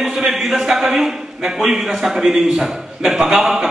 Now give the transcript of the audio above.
मुझसे मैं वीररस का कवि हूं? मैं कोई वीररस का कवि नहीं हूं सर, मैं बगावत का।